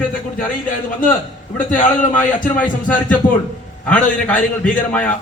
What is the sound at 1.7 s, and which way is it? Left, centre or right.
Speech, left.